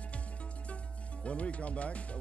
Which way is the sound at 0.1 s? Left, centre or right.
Left.